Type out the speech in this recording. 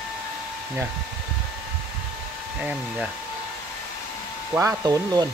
Nha. Em nhỉ. Quá tốn luôn.